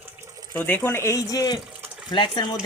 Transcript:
তো দেখুন, এই যে ফ্ল্যাক্সের মধ্যে।